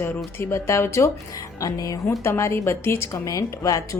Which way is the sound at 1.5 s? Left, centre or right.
Left.